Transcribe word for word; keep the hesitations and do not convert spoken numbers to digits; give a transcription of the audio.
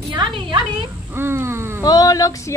Yummy, yummy. Mm. Oh, looks.